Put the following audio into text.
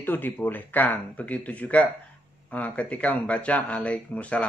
Itu dibolehkan. Begitu juga ketika membaca alaikumussalam.